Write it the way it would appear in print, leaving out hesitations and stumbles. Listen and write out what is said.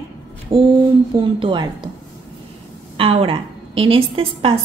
Un punto alto. Ahora, en este espacio